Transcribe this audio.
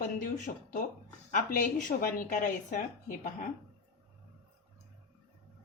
पण देऊ शकतो, आपल्या हिशोबाने करायचं. हे पहा.